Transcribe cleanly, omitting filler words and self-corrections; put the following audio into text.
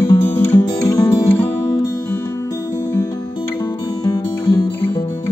(no speech)